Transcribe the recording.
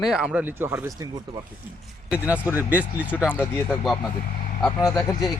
আমরা লিচু হারভেস্টিং করতে পারতেছি না। দিনাজপুরের বেস্ট লিচুটা আমরা দিয়ে থাকবো আপনাদের। আপনারা দেখেন যে।